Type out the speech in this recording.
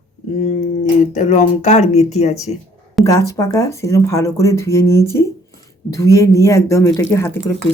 লঙ্কা আর মেথি আছে। গাছ পাকা, সেজন্য ভালো করে ধুয়ে নিয়েছি। ধুয়ে নিয়ে একদম এটাকে হাতে করে।